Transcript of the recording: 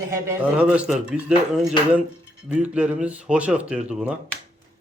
Arkadaşlar, biz de önceden büyüklerimiz hoşaf derdi buna.